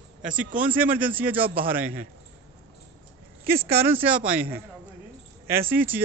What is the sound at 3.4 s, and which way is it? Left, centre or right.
Speech, centre.